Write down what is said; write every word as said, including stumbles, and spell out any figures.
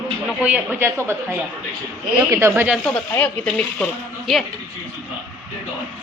नको, ये भज्यासोबत खाया. ओके, तर भज्यांसोबत खाया की तर मिक्स करू ये.